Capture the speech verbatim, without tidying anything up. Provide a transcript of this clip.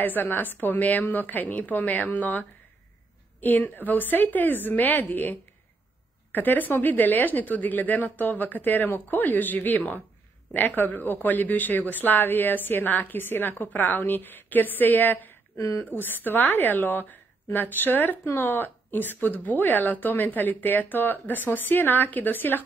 Je za nas pomembno, kaj ni pomembno. In v vsej tej zmedi, katere smo bili deležni tudi glede na to, v katerem okolju živimo, ne, ko je okolje bivše Jugoslavije, vsi enaki, vsi enakopravni, kjer se je m, ustvarjalo načrtno in spodbujalo to mentaliteto, da smo vsi enaki, da vsi lahko.